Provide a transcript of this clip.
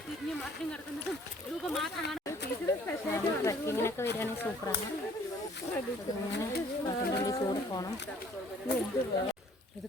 ട്രക്കിങ്ങിനൊക്കെ വരികയാണെങ്കിൽ സൂപ്പറാണ്. ഇതിങ്ങനെ അതിന്റെ ഉള്ളിൽ കൂടെ പോകണം. ഇത്.